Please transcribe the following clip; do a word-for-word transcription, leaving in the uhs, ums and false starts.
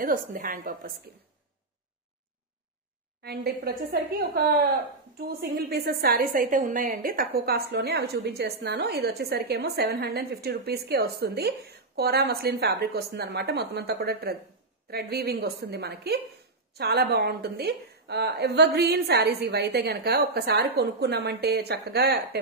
వస్తుంది hand purpose కి. And ఇప్పుడు వచ్చేసరికి ఒక two single pieces saris అయితే ఉన్నాయండి తక్కువ కాస్ట్ లోనే, అవి చూపించేస్తున్నాను. ఇది వచ్చేసరికి ఏమో seven hundred fifty rupees కే వస్తుంది. కోరా మస్లిన్ ఫ్యాబ్రిక్ వస్తుంది అనమాట. మొత్తం అంతా కూడా థ్రెడ్ వీవింగ్ వస్తుంది మనకి, చాలా బాగుంటుంది. ఎవర్ గ్రీన్ శారీస్ ఇవైతే గనక ఒక్కసారి కొనుక్కున్నామంటే చక్కగా.